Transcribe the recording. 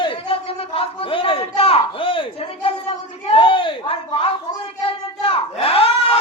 చెడికాయలు కింద కాసుకొచ్చాడంట. చెడికాయలు ఉతికి వాడు బాగా పొగరెక్కాడంట.